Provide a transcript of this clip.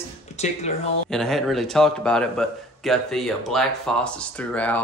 Particular home, and I hadn't really talked about it, but got the black faucets throughout.